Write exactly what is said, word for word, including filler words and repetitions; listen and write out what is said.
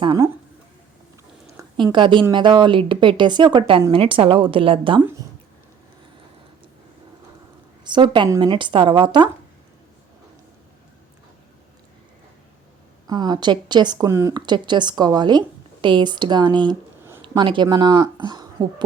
ఇంకా దీని మీద లిడ్ పెట్టేసి ఒక టెన్ మినిట్స్ అలా వదిలేద్దాం. So ten minutes తర్వాత చెక్ చేసుకు చెక్ చేసుకోవాలి టేస్ట్ కానీ మనకేమైనా ఉప్పు.